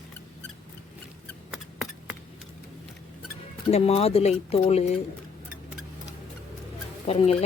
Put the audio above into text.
இந்த மாதுளை தோல் பாருங்கள்.